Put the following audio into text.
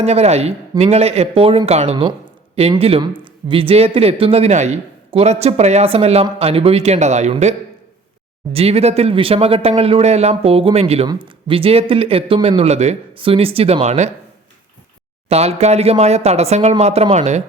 നിറഞ്ഞവരായി നിങ്ങളെ എപ്പോഴും കാണുന്നു. എങ്കിലും വിജയത്തിലെത്തുന്നതിനായി കുറച്ച് പ്രയാസമെല്ലാം അനുഭവിക്കേണ്ടതായുണ്ട്. ജീവിതത്തിൽ വിഷമഘട്ടങ്ങളിലൂടെയെല്ലാം പോകുമെങ്കിലും വിജയത്തിൽ എത്തുമെന്നുള്ളത് സുനിശ്ചിതമാണ്. താൽക്കാലികമായ തടസ്സങ്ങൾ മാത്രമാണ്.